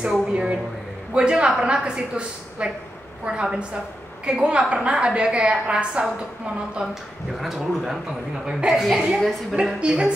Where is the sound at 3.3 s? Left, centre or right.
Right.